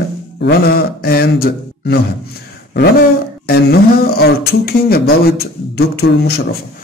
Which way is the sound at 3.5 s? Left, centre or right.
Left.